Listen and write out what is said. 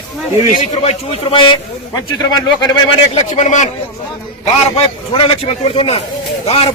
23 रुपये, 24 रुपये, 25 रुपये, लोखंड रुपये मान, एक लक्ष्मण मान. 10 रुपये, थोडा लक्ष्मण, थोडं थोडं 10.